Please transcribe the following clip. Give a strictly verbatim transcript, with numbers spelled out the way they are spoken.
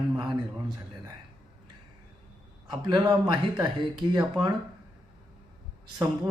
महानिर्वाण झालेला आहे. आपल्याला माहीत आहे की आपण संपूर्ण.